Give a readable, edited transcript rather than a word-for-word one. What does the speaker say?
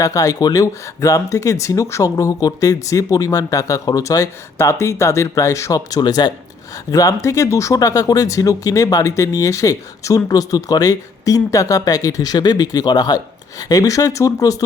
টাকা আয় করলেও গ্রাম থেকে ঝিনুক সংগ্রহ করতে যে পরিমাণ টাকা খরচ হয় তাতেই তাদের প্রায় সব চলে যায়। গ্রাম থেকে 200 টাকা করে ঝিনুক কিনে বাড়িতে নিয়ে এসে চুন প্রস্তুত করে 3 টাকা প্যাকেট হিসেবে বিক্রি করা হয়। এ বিষয়ে চুন প্রস্তুত।